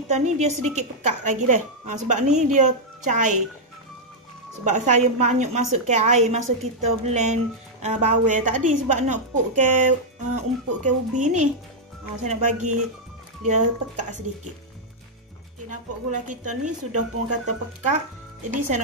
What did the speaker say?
Kita ni dia sedikit pekat lagi deh. Sebab ni dia cair. Sebab saya banyak masuk ke air masa kita blend bawang tadi sebab nak puk ke umpuk ke ubi ni. Saya nak bagi dia pekat sedikit. Okey, nampak gula kita ni sudah pun kata pekat. Jadi saya